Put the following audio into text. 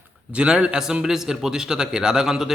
General Assembly's এর প্রতিষ্ঠাতাকে? রাধাকান্ত দেব।